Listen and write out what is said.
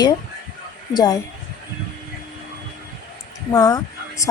যায়। মা।